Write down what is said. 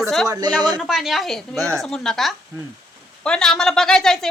थोडंसं वाढलंय. पुलावरनं पाणी आहे, तुम्ही तसं म्हणू नका. पण आम्हाला बघायचं जायचंय.